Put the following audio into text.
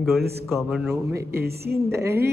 Girls common room में AC नहीं।